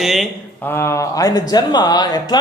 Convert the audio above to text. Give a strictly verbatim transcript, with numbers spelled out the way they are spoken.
ఆ, ఆయన జన్మ ఎట్లా?